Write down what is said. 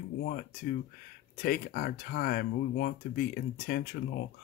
Want to take our time. We want to be intentional.